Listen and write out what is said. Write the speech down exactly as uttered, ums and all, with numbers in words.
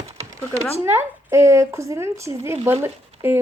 Bakalım. İçinden e, kuzenim çizdiği balık e,